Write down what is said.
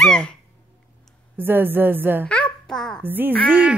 Z. Z, Z, Z. Apa? Z, Z.